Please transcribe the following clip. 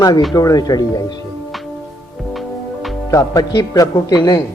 વીંટોળે ચડી જાય છે. તો આ 25 પ્રકૃતિને.